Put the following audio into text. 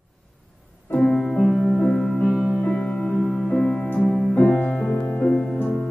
(no speech)